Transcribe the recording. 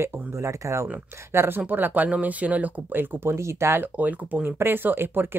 o $1 cada uno. La razón por la cual no menciono el cupón digital o el cupón impreso es porque